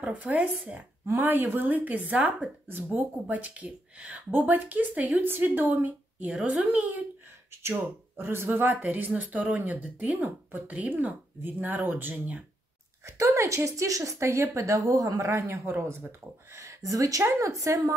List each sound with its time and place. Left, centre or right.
0.0 s speech: centre
8.2 s speech: right
13.0 s a woman's voice: right